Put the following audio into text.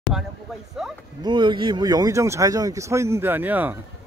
안에 뭐가 있어? 뭐 여기 뭐 영의정 좌의정 이렇게 서 있는데 아니야?